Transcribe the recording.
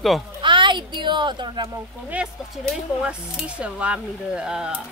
Ay, Dios, don Ramón, con esto chiribisco así se va, mira.